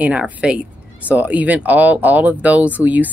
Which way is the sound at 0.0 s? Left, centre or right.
Right.